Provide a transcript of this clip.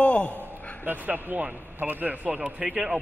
That's step one. How about this? Look, I'll take it, I'll